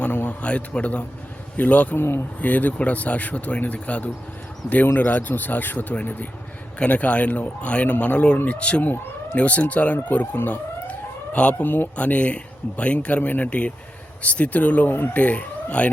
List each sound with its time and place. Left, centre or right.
0.0 s a sound: left
0.4 s speech: left
2.0 s speech: left
2.4 s speech: left
10.3 s police car: left
11.3 s speech: left
11.6 s speech: left
11.9 s speech: left